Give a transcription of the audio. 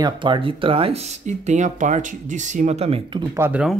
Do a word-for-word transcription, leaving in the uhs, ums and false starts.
Tem a parte de trás e tem a parte de cima também, tudo padrão.